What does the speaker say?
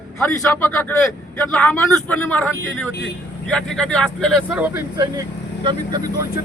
हरीश आप्पा काकडे यांना अमानुषपणे मारहाण केली होती. या ठिकाणी असलेले सर्व भीमसैनिक कमीत कमी 200.